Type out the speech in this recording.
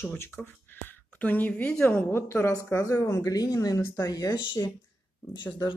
Горшочков. Кто не видел, вот рассказываю вам, глиняные, настоящие. Сейчас даже.